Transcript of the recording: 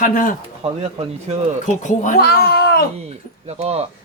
นะ เขาเลือกคอนิเชอร์ โคโควา ว้าว นี่แล้วก็